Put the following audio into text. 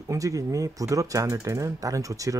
움직임이 부드럽지 않을 때는 다른 조치를.